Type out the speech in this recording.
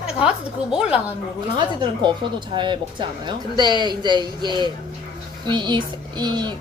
근데 강아지들 그거 먹을라나 모르겠어. 강아지들은 그거 없어도 잘 먹지 않아요? 근데 이제 이게 이